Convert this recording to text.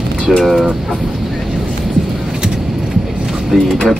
The